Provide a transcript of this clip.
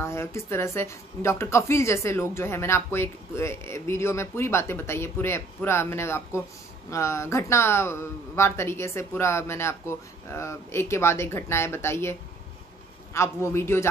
है, किस तरह से डॉक्टर कफील जैसे लोग जो है, मैंने आपको एक वीडियो में पूरी बातें बताई है, पूरा मैंने आपको घटनावार तरीके से पूरा मैंने आपको एक के बाद एक घटनाएं बताई है। आप वो वीडियो।